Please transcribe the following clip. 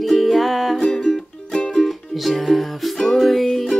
Já foi.